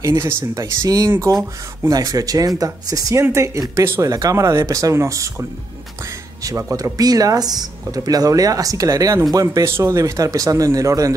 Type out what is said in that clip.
N65, una F80. Se siente el peso de la cámara, debe pesar unos... Lleva 4 pilas, 4 pilas AA, así que le agregan un buen peso, debe estar pesando en el orden de